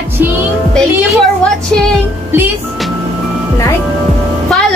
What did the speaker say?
Thank you for watching. Please like, follow.